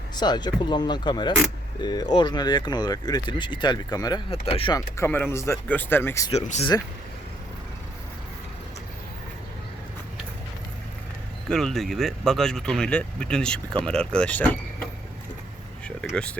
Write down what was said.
Sadece kullanılan kamera orijinale yakın olarak üretilmiş ithal bir kamera. Hatta şu an kameramızda göstermek istiyorum size. Görüldüğü gibi bagaj butonu ile bütünleşik bir kamera arkadaşlar. Şöyle göstereyim.